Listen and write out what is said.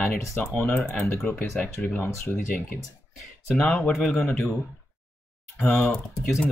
And it is the owner, and the group is actually belongs to the Jenkins. So now what we're gonna do, using